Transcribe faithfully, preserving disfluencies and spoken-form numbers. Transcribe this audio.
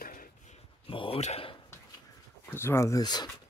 Board, as well as.